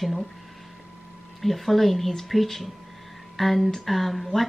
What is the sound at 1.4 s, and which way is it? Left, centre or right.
A woman's voice, centre.